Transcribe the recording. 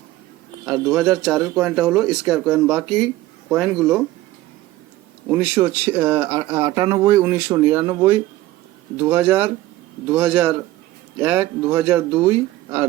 আর 2004-এর কয়েনটা হলো square coin. বাকি কয়েনগুলো 1998, 1999, 2000, 2001, 2002 আর।